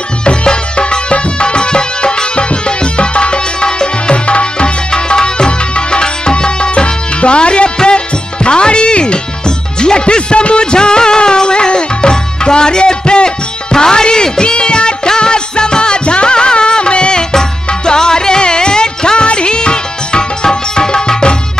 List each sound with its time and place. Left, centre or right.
0.2 s music: left
17.3 s music: left